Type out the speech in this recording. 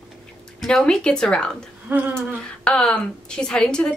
Naomi gets around. She's heading to the